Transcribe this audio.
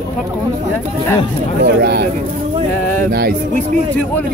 Popcorn, yeah. All right. Nice. We speak to all of